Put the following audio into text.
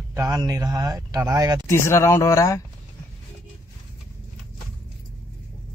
टान नहीं रहा है, टनाएगा। तीसरा राउंड हो रहा है।